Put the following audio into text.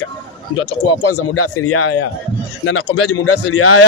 Ndio atakuwa wa kwanza Mudathir Yahya. Na nakwambiaje Mudathir Yahya?